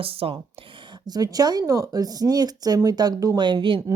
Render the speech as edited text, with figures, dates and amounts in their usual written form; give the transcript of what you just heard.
Краса. Звичайно, сніг, це ми так думаємо, він.